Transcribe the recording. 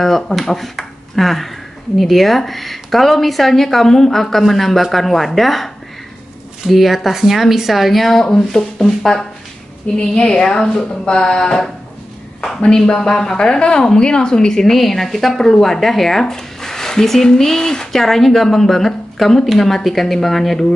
On off. Nah, ini dia. Kalau misalnya kamu akan menambahkan wadah di atasnya, misalnya untuk tempat ininya ya, untuk tempat menimbang bahan makanan kan mungkin langsung di sini. Nah, kita perlu wadah ya. Di sini caranya gampang banget. Kamu tinggal matikan timbangannya dulu.